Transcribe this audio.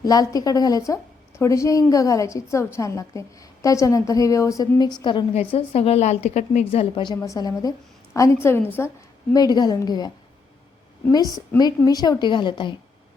लाल तिखट घालायचं, थोडीशी हिंग घालायची, चव छान लागते. त्याच्यानंतर हे व्यवस्थित मिक्स करून घ्यायचं. सगळं लाल तिखट मिक्स झालं पाहिजे मसाल्यामध्ये आणि चवीनुसार मीठ घालून घेऊया. मीठ मी शेवटी घालत आहे.